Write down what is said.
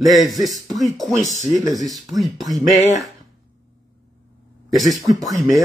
Les esprits coincés, les esprits primaires,